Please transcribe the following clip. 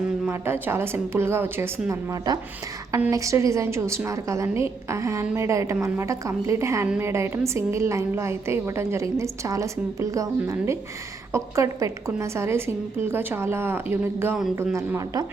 అనమాట. చాలా సింపుల్గా వచ్చేస్తుంది అనమాట. And next design చూస్తున్నారు కదండి, హ్యాండ్ మేడ్ ఐటమ్ అనమాట. Complete hand made item, single లైన్లో అయితే ఇవ్వడం జరిగింది. చాలా సింపుల్గా ఉందండి. ఒక్కటి పెట్టుకున్నా సరే సింపుల్గా చాలా యూనిక్గా ఉంటుందన్నమాట.